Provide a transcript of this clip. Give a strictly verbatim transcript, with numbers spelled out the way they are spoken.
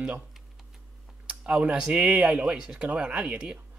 Aún así, ahí lo veis, es que no veo a nadie, tío.